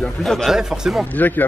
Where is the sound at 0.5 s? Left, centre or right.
Centre.